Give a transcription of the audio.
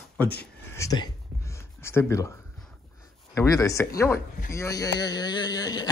Odi, štej. Šta je bilo? Ne ujedaj se. Joj, joj, joj, joj, joj, joj.